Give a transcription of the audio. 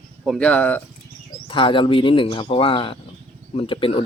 ผมจะ ทาจาระบีนิดหนึ่งนะครับ เพราะว่า มันจะเป็น